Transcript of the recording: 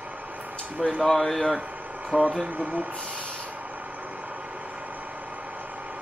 When I cutting the woods.